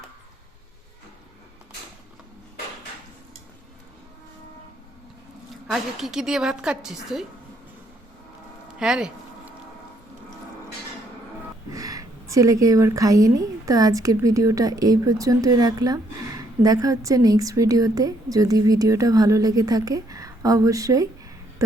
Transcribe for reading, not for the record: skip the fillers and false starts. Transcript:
আজকে কি কি দিয়ে ভাত খাচ্ছিস তুই? হ্যাঁ রে। ছেলেকে এবার খাইয়ে নিই। তো আজকের ভিডিওটা এই পর্যন্তই রাখলাম। দেখা হচ্ছে নেক্সট ভিডিওতে। যদি ভিডিওটা ভালো লেগে থাকে অবশ্যই।